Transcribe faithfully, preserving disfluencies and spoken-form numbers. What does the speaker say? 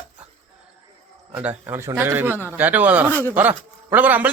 അണ്ടേ ഞങ്ങളുടെ ശുണ്ടര ബേബി ടാറ്റ പോവാന്ന് പറ. ഇവിടെ പറ, ഇവിടെ പറ. അമ്പലത്തിൽ.